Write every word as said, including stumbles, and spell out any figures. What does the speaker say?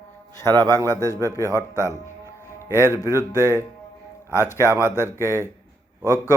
সারা বাংলাদেশব্যাপী হরতাল। এর বিরুদ্ধে আজকে আমাদেরকে ঐক্য।